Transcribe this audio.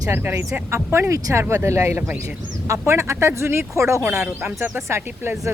विचार करायचे, आपण विचार बदलायला पाहिजेत. आपण आता जुनी खोडं होणार आहोत. आमचं आता 60+ जर.